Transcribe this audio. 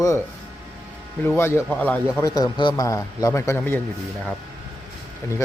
อร์ ไม่รู้ว่าเยอะเพราะอะไรเยอะเพราะไปเติมเพิ่มมา แล้วมันก็ยังไม่เย็นอยู่ดีนะครับ อันนี้ก็